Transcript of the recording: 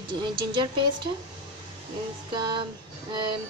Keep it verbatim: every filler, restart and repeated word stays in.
Ginger paste है, इसका।